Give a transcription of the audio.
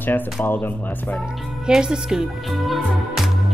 Chance to follow them last Friday. Here's the scoop.